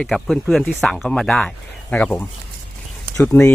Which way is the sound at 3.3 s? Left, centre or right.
Left.